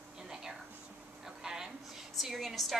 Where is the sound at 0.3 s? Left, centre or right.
Centre.